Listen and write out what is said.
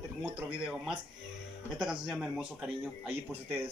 Con otro video más. Esta canción se llama Hermoso Cariño. Allí por si ustedes.